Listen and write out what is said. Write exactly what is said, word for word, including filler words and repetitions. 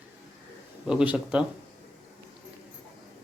बघू शकता.